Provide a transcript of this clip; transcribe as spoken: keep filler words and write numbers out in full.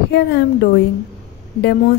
Here I am doing demo.